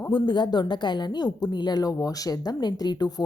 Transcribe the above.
ముందుగా దొండకాయలని ఉప్పు నీళ్ళలో వాష్ చేద్దాం. నేను 3 to 4